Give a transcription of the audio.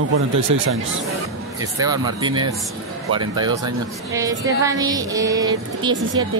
46 años. Esteban Martínez, 42 años. Stephanie, 17.